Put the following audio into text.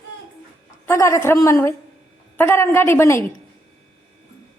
તગારે રમવાનું હોય, તગારાની ગાડી બનાવી.